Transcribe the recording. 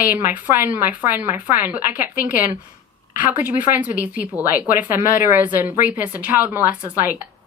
My friend, my friend, my friend. I kept thinking, how could you be friends with these people? Like, what if they're murderers and rapists and child molesters? Like,